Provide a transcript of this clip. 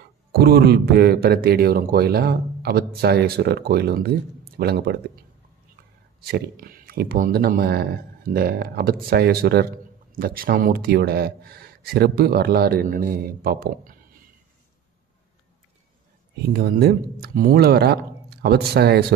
குருவருள் பெற தேடி வரும் கோயிலாக அபத்சாயேஸ்வரர் கோயில் வந்து விளங்கப்படுது. சரி, இப்போ வந்து நம்ம இந்த அபத்சாயேஸ்வரர் தட்சிணாமூர்த்தியோட சிறப்பு வரலாறு என்னன்னு பார்ப்போம். இங்கே வந்து மூலவராக அபத்சாயேஸ்வரர்.